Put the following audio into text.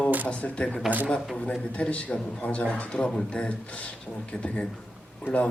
봤을 때 그 마지막 부분에 그 테리 씨가 그 광장을 뒤돌아볼 때 저는 이렇게 되게 올라온.